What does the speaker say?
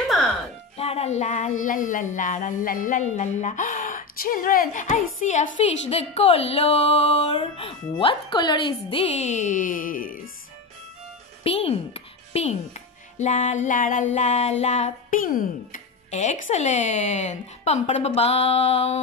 La la la la la la la la la la. Children, I see a fish de color. What color is this? Pink, pink. La la la la la, pink. Excellent. Pam pam pam pam.